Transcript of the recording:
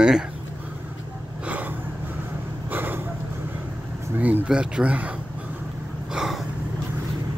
Man. Maine veteran.